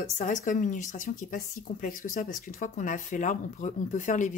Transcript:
Ça reste quand même une illustration qui n'est pas si complexe que ça, parce qu'une fois qu'on a fait l'arbre, on peut faire les